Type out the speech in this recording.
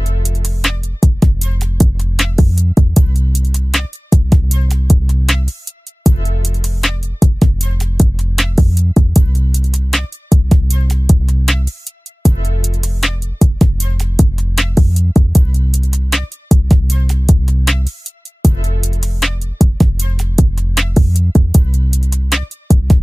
(no speech)